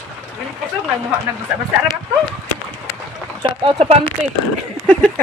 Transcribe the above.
Kusog nagbasa-basa ra to. Shout out sa panty.